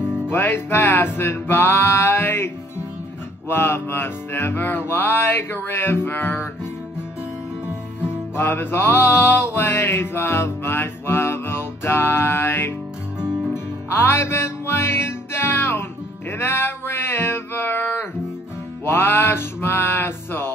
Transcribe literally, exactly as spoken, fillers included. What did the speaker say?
Waves passing by. Love must never like a river. Love is always love, my love will die. I've been laying down in that river, wash my soul.